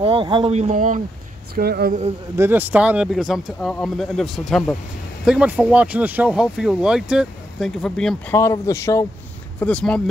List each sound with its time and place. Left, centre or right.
0.0 s speech: right
2.3 s speech: centre